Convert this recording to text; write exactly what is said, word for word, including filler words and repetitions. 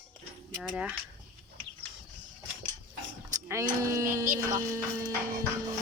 เดี๋ยวเดี๋ยวไอ้ แม่กินบ่